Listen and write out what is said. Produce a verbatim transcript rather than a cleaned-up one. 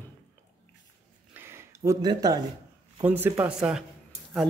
Outro detalhe, quando você passar a